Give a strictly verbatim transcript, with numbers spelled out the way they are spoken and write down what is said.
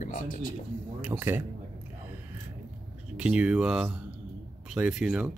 Not digital. Okay. Can you uh, play a few notes?